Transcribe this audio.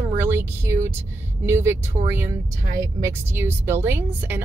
Really cute new Victorian type mixed use buildings and